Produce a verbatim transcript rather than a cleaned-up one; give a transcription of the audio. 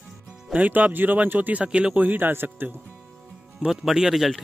नहीं तो आप जीरो वन चौंतीस अकेले को ही डाल सकते हो, बहुत बढ़िया रिजल्ट है।